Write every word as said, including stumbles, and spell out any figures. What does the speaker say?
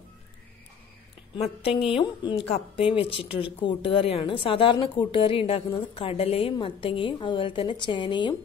മത്തങ്ങയും കപ്പയും വെച്ചിട്ടൊരു കൂട്ടുകറിയാണ്. സാധാരണ കൂട്ടുകറി ഉണ്ടാക്കുന്നത് കടലയും മത്തങ്ങയും അതുപോലെ തന്നെ ചേനയും.